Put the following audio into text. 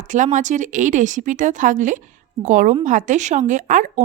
কাতলা মাছের এই রেসিপিটা থাকলে গরম ভাতের সঙ্গে আর।